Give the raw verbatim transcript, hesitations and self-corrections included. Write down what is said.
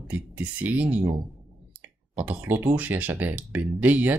تسعين يوم. ما تخلطوش يا شباب بين ديت.